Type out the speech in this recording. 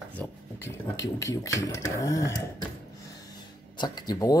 So, okay. Zack, die Bowl.